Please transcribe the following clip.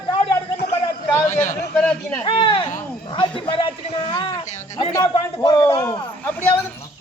காவடி அடுக்கன்னு பராச்சுக்கணும். காவடி எடுக்கணும் பெறாத்தீங்கன்னா. ஆச்சி பராச்சுக்கணும். என்ன குழந்தை ஓ, அப்படியாவது.